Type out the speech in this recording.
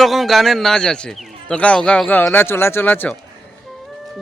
রকম গানের নাচ আছে, তো গাও গাও গাও, নাচো নাচো নাচো।